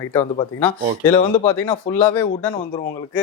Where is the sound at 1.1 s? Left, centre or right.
Centre.